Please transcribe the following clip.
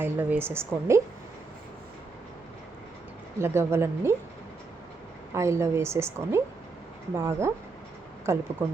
ఆయిల్లో వేసేసుకోండి. ఇలా గవ్వలన్నీ ఆయిల్లో వేసేసుకొని బాగా కలుపుకోండి.